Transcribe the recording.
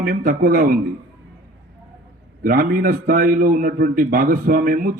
తక్కువగా ఉంది. గ్రామీణ స్థాయిలో ఉన్నటువంటి భాగస్వామ్యము.